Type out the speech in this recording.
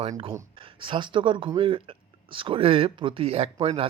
ঘুম। স্বাস্থ্যকর ঘুমের স্কোরে প্রতি 1 পয়েন্ট।